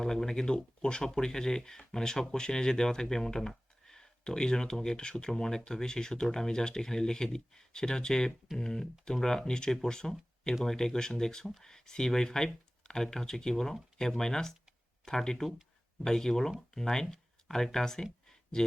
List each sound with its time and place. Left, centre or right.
0.0 s speech: centre
0.4 s speech: left
3.8 s a sound: centre
4.2 s speech: left